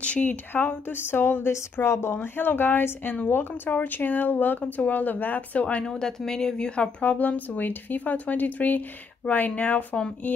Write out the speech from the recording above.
Cheat, how to solve this problem. Hello guys and welcome to our channel, welcome to World of Apps. So I know that many of you have problems with FIFA 23 right now from